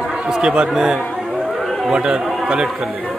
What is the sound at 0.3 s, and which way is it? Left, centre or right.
A man's voice, centre.